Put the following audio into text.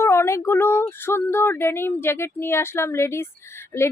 অনেকগুলো সুন্দর denim jacket নিয়ে আসলাম লেডিস।